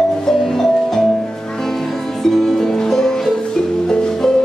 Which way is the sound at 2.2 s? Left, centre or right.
Centre.